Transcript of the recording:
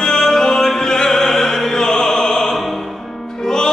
Доверия.